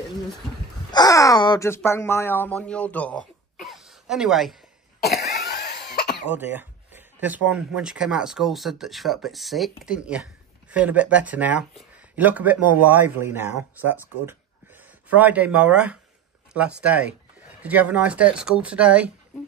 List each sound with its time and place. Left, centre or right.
0.9 s speech: centre
5.4 s cough: left
6.3 s speech: centre